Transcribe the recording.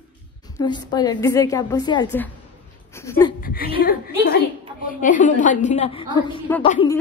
Spoiler दिइसक्यो, अब बसिहाल्छ। ए, म भन्दिनँ, म भन्दिनँ।